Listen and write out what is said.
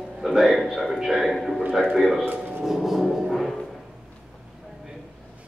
The names have been changed to protect the innocent.